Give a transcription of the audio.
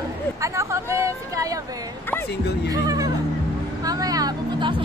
Ano ako, be? Si Kaya, be. Single earring. Mamaya, pupunta ako sa